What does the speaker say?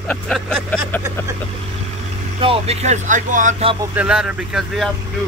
No, because I go on top of the ladder because we have to do.